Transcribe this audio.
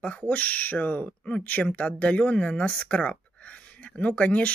Похож, ну, чем-то отдаленно на скраб. Ну, конечно,